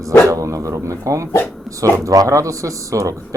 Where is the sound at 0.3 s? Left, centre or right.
Right.